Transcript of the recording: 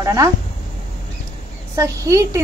ನೋಡೋಣ. So heat.